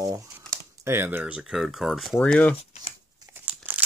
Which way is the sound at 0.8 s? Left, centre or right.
Right.